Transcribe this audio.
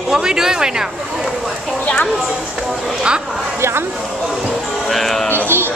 What are we doing right now? Yum. Huh? Yum.